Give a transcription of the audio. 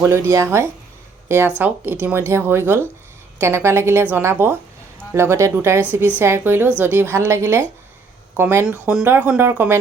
দিয়া হয়। এয়া চাওক, ইতিমধ্যে হৈ গ'ল। কেনেকুৱা লাগিলে জনাব। লগতে দুটা ৰেচিপি শ্বেয়াৰ কৰিলোঁ। যদি ভাল লাগিলে কমেণ্ট, সুন্দৰ সুন্দৰ কমেণ্ট।